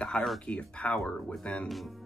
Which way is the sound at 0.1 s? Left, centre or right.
Centre.